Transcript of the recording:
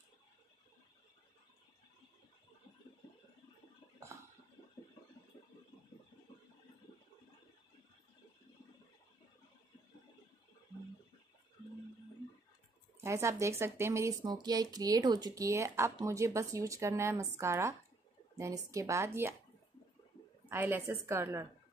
Guys आप देख सकते हैं मेरी स्मोकी आई क्रिएट हो चुकी है। अब मुझे बस यूज करना है मस्कारा, then इसके बाद ये आईलैशेस कर्लर।